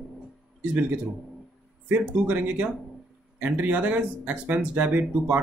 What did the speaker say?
इस बिल के थ्रू। फिर टू करेंगे क्या, एंट्री याद है guys, expense debit to.